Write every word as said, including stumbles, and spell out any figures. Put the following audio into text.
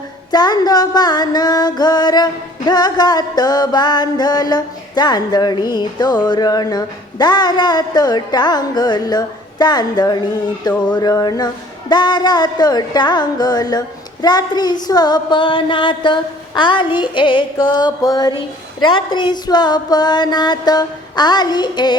चांदोबान घर ढगात बांधल, चांदणी तोरण दारात टांगल, चांदणी तोरण दारात टांगल. रात्री स्वप्नात आली एक परी, रात्री स्वप्नात आली.